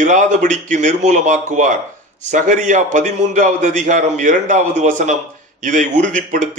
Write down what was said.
இராதபடிக்கு நிர்மூலமாக்குவார். சகரியா 13வது அதிகாரம் 2வது வசனம் இதை உறுதிப்படுத்தி.